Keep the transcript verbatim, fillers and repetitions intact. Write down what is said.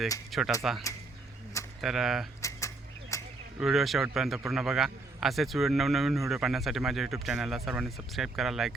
एक छोटासा. तर व्हिडिओ शेवटपर्यंत पूर्ण बघा. असेच व्हिडिओ, नवनवीन व्हिडिओ पाहण्यासाठी माझ्या यूट्यूब चॅनलला सर्वांनी सबस्क्राईब करा, लाईक.